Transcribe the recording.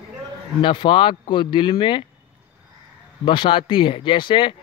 नफाक को दिल में बसाती है। जैसे।